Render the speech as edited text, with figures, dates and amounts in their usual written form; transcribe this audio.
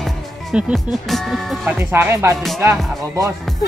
Pati sa akin, bad trip ka. Ako, boss.